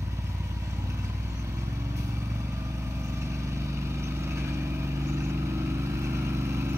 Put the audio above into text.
(no speech)